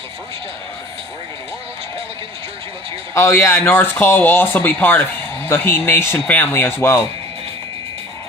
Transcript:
Oh yeah, Norris Cole will also be part of the Heat Nation family as well.